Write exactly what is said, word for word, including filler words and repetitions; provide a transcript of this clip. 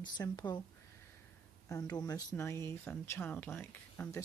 Simple and almost naive and childlike, and this